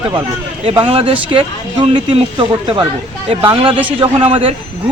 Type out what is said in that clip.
পারবো, এ বাংলাদেশকে দুর্নীতিমুক্ত করতে পারবো। এ বাংলাদেশে যখন আমাদের।